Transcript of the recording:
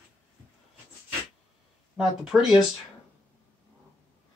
Not the prettiest.